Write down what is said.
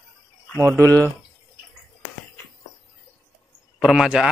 Modul peremajaan.